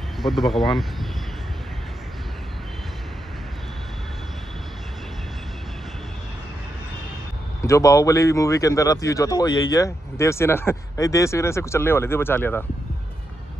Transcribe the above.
बुद्ध भगवान। जो बाहुबली मूवी के अंदर रथ यूज होता है वो यही है। देवसेना नहीं, देवसेना से कुछ चलने वाले थे, बचा लिया था।